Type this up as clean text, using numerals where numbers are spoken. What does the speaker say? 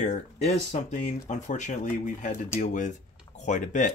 Here is something, unfortunately, we've had to deal with quite a bit.